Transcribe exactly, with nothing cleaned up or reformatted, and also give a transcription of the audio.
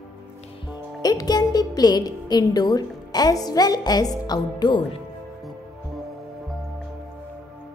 It can be played indoor as well as outdoor.